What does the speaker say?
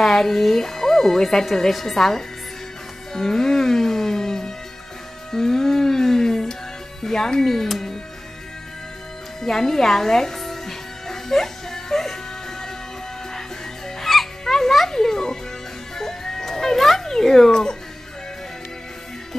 Daddy. Oh, is that delicious, Alex? Mmm. Mmm. Yummy. Yummy, Alex. I love you. I love you.